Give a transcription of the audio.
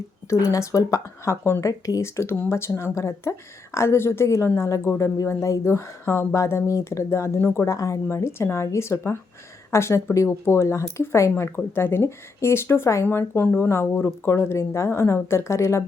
ತುರಿನ ಸ್ವಲ್ಪ ಹಾಕ್ಕೊಂಡ್ರೆ ಟೇಸ್ಟು ತುಂಬ ಚೆನ್ನಾಗಿ ಬರುತ್ತೆ. ಅದ್ರ ಜೊತೆಗೆ ಇಲ್ಲೊಂದು 4 ಗೋಡಂಬಿ, ಒಂದು 5 ಬಾದಾಮಿ ಈ ಥರದ್ದು ಅದನ್ನು ಕೂಡ ಆ್ಯಡ್ ಮಾಡಿ ಚೆನ್ನಾಗಿ ಸ್ವಲ್ಪ ಅರ್ಶಿನದ ಪುಡಿ, ಉಪ್ಪು ಎಲ್ಲ ಹಾಕಿ ಫ್ರೈ ಮಾಡ್ಕೊಳ್ತಾ ಇದ್ದೀನಿ. ಇಷ್ಟು ಫ್ರೈ ಮಾಡಿಕೊಂಡು ನಾವು ರುಬ್ಕೊಳ್ಳೋದ್ರಿಂದ ನಾವು ತರಕಾರಿ ಎಲ್ಲ.